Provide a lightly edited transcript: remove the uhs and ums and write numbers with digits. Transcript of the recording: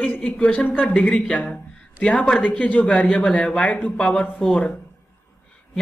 इस इक्वेशन का डिग्री क्या है? तो यहाँ पर देखिए जो वेरिएबल है y to power 4।